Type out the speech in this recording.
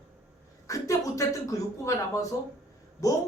그때 못했던 그 욕구가 남아서.